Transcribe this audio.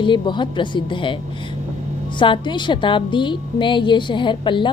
लिए बहुत प्रसिद्ध है। 7वीं शताब्दी में ये शहर पल्लव।